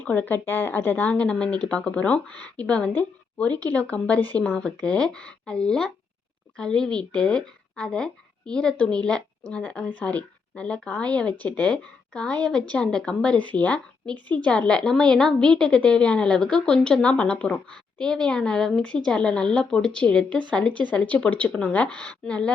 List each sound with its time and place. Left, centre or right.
0.0 s speech: left
1.1 s a woman's voice: centre